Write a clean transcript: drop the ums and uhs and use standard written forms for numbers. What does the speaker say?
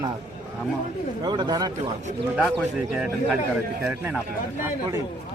हा मग. एवढं ध्यानात ठेवा. मग दाखवायचं कॅरेट आणि खाली करायचं कॅरेट नाही ना आपल्याला. थोडी.